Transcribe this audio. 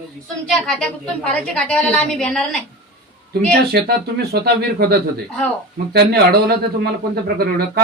तुमच्या खात्यातून फारसच्या खात्यावाल्याला आम्ही भेटणार नाही. तुमच्या शेतात तुम्ही स्वतः विहीर खोदत होते? हो. मग त्यांनी अडवलं तर तुम्हाला कोणत्या प्रकारे अडवलं का?